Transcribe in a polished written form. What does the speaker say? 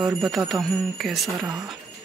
और बताता हूँ कैसा रहा।